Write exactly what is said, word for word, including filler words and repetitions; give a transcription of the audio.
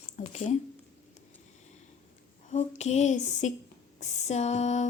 Okay okay six.